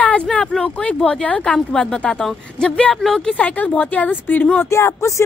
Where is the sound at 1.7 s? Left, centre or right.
Centre.